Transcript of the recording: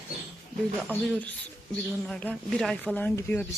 Böyle alıyoruz bidonlarla. Bir ay falan gidiyor bize.